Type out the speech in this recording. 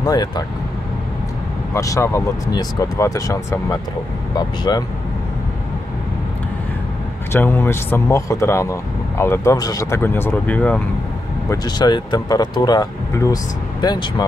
No i tak. Warszawa lotnisko 2000 metrów. Dobrze. Chciałem umyć samochód rano, ale dobrze, że tego nie zrobiłem, bo dzisiaj temperatura plus 5 ma.